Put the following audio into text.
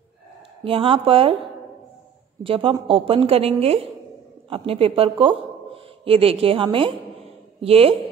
यहाँ पर जब हम ओपन करेंगे अपने पेपर को, ये देखिए हमें ये।